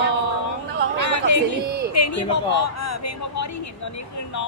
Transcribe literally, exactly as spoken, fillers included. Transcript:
นักร้องเพลงประกอบซีรีส์ เพลงที่เพราะๆเออเพลงเพราะๆที่เห็นตอนนี้คือน้อง